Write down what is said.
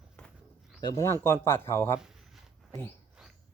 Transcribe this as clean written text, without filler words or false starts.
เติมพลังก่อนฟาดเขาครับ นี่